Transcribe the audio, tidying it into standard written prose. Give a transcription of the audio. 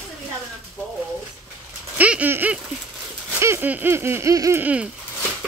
We have enough bowls.